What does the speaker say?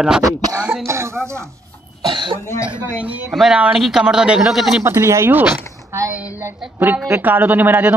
अबे रावण की कमर तो देख लो कितनी पतली है यू. पूरी एक कालो तो नहीं बना दिया।